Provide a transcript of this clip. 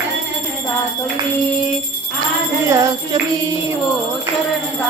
दाखवी. आज लक्ष्मी हो चरण.